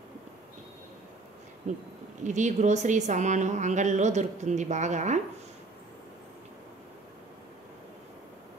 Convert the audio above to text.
ఇది గ్రోసరీ సామాను అంగడిలో దొరుకుతుంది బాగా.